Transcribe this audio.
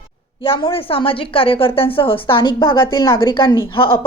यामुळे सामाजिक कार्यकर्त्यांसह स्थानिक भागातील नागरिकांनी हा.